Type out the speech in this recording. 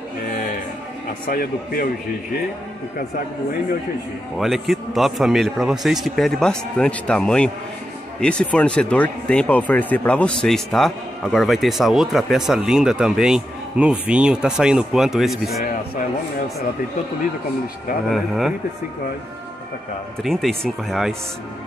É a saia do P ao GG, o casaco do M ao GG. Olha que top, família. Para vocês que pedem bastante tamanho, esse fornecedor tem para oferecer para vocês, tá? Agora vai ter essa outra peça linda também, no vinho. Tá saindo quanto esse? Isso, é, a saia longa, ela tem tanto lisa como listrada, né? R$ 35 atacado. R$ 35.